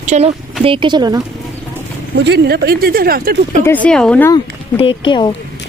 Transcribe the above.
चलो देख के चलो ना। मुझे नहीं ना इधर रास्ता टूटा। इधर से आओ ना, देख के आओ।